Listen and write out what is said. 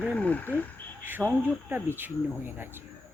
মধ্যে সংযোগটা বিচ্ছিন্ন হয়ে গেছে।